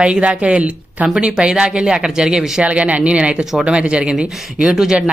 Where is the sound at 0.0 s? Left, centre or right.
Centre.